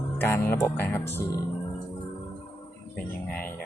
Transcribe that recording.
ระบบการขับขี่ เป็นยังไงเดี๋ยว